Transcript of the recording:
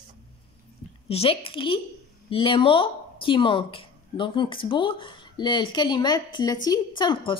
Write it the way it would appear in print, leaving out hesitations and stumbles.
J'écris les mots qui manquent. Donc نكتبوا الكلمات التي تنقص.